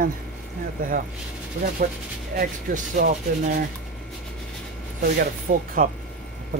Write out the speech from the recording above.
And what the hell? We're going to put extra salt in there. So we got a full cup. Put